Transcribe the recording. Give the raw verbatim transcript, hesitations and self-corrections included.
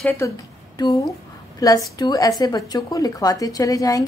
तो two plus two ऐसे बच्चों को लिखवाते चले जाएंगे।